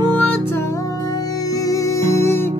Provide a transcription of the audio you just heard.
วใจ